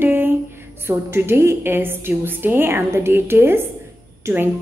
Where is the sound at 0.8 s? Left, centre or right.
Centre.